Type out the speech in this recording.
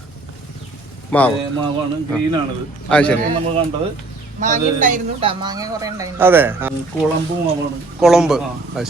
മാവ്. മാവാണ്, ഗ്രീൻ ആണിത്. നമ്മൾ കണ്ടത്. മാങ്ങ ഉണ്ടായിരുന്നു ട്ടാ, മാങ്ങ കുറെ ഉണ്ടായിരുന്നു. അതെ. കുളമ്പ് മാവാണ്. കുളമ്പ്. അത്.